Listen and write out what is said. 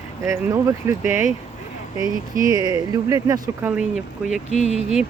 Нових людей, які люблять нашу Калинівку, які її.